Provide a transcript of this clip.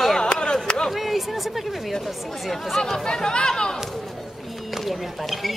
Me dice, no sé para qué me miró torcido si después se ¡Vamos, perro, vamos! Y en el partido.